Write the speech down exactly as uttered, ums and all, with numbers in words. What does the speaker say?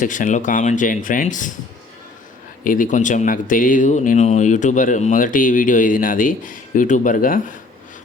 సెక్షన్లో కామెంట్ చేయండి ఫ్రెండ్స్. ఇది కొంచెం నాకు తెలియదు, నేను యూట్యూబర్, మొదటి వీడియో ఇది నాది యూట్యూబర్గా.